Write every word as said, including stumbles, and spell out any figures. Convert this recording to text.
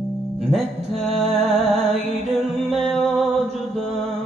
넥타이를 메어주던.